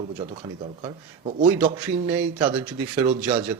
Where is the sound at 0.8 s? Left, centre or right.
Right.